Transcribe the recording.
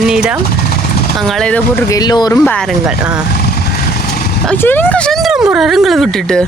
இடம் அங்கால இதை போட்டிருக்கு. எல்லோரும் பாருங்கள். எங்க சந்திரம் போறாரு எங்களை விட்டுட்டு.